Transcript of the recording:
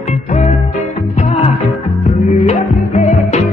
Working for every day.